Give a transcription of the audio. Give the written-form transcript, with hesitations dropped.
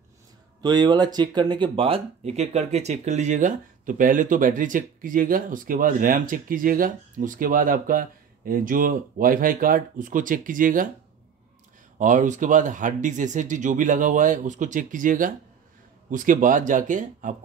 तो ये वाला चेक करने के बाद एक एक करके चेक कर लीजिएगा। तो पहले तो बैटरी चेक कीजिएगा, उसके बाद रैम चेक कीजिएगा, उसके बाद आपका जो वाईफाई कार्ड उसको चेक कीजिएगा, और उसके बाद hard disk SSD जो भी लगा हुआ है उसको चेक कीजिएगा। उसके बाद जाके आपको।